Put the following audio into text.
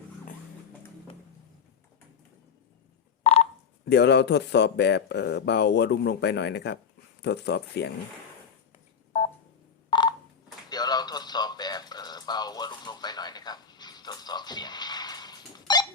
เดี๋ยวเราทดสอบแบบเบา volume ลงไปหน่อยนะครับ ทดสอบเสียง เดี๋ยวเราทดสอบแบบเบา volume ลงไปหน่อยนะครับ ทดสอบเสียง